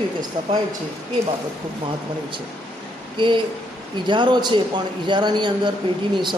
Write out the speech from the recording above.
રીતે સ્થપાય છે એ બાબત ખૂબ મહત્ત્વની છે કે ઇજારો છે, પણ ઇજારાની અંદર પેઢીની.